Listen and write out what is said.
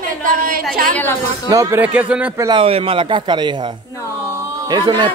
No, pero es que eso no es pelado de mala cáscara, hija. No. Eso no es.